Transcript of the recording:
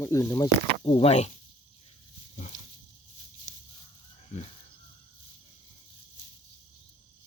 มื้ออื่นจะมากู้ใหม่